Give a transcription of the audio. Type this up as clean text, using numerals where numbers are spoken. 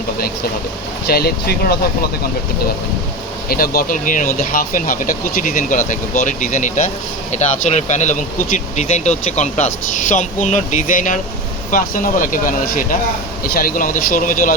পাবেন এক্সট্রাভাবে, চাইলে three quarter অথবা ফুল হাতে কনভার্ট করতে পারবেন। এটা বটল গ্রিনের মধ্যে half and half, এটা কুচি ডিজাইন করা থাকবে, বডির ডিজাইন এটা, এটা আঁচলের প্যানেল এবং কুচির ডিজাইনটা হচ্ছে কন্ট্রাস্ট, সম্পূর্ণ ডিজাইনার ফ্যাশনেবল একটা বেনারসি এটা। এই শাড়িগুলো আমাদের শোরুমে চলে।